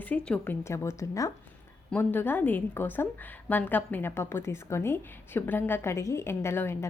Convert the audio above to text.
చూపించబోతున్నా. ముందుగా దీనికోసం 1 కప్ మినపప్పు తీసుకొని శుభ్రంగా కడిగి ఎండలో ఎండ.